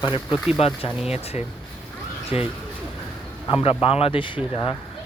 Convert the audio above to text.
প্রতিবাদ জানিয়েছে যে আমরা বাংলাদেশিরা।